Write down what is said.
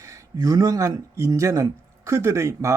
유능한 인재는 그들의